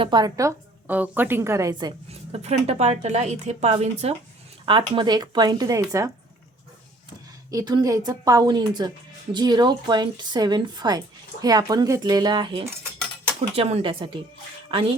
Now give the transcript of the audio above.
Part cutting करायचं आहे. तर फ्रंट पार्टला इथे 0.75 इंच आतमध्ये एक पॉईंट द्यायचा. इथून घ्यायचं 0.75 इंच, 0.75 हे आपण घेतलेलं आहे पुढच्या मुंड्यासाठी. आणि